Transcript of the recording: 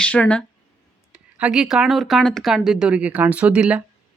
ಮಿಶ್ರಣ. ಹಾಗೆ ಕಾಣೋರು ಕಾಣುತ್ತೆ, ಕಾಣದಿದ್ದವರಿಗೆ ಕಾಣಿಸೋದಿಲ್ಲ.